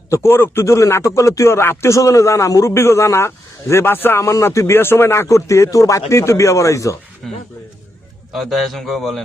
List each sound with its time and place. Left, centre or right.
0.1 s a man's voice: left
0.6 s speech: left
2.7 s a man's voice: left
7.2 s a man's voice: centre